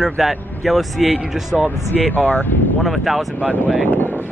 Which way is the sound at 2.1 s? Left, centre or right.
Left.